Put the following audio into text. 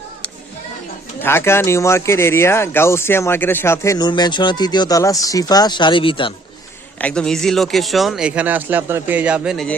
Dhaka new market area, Gausia মার্কেটের সাথে নূর ম্যানশনের তৃতীয় তলা, শিফা শাড়ি বিতান। একদম ইজি লোকেশন। এখানে আসলে আপনারা পেয়ে যাবেন। এই যে।